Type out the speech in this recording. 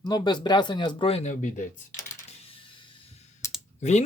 Ну, без бряцання зброї не обійдеться. Війна.